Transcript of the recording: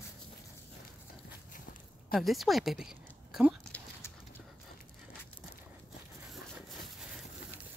Oh, this way, baby. Come on.